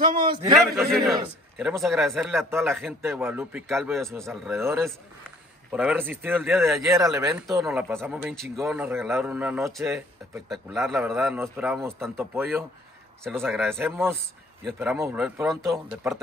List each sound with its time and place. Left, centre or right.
0.0 s a man's voice: right
0.3 s a man's voice: centre
0.6 s speech: centre